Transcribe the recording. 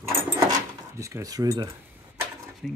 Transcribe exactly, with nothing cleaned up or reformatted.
Just go through the thing.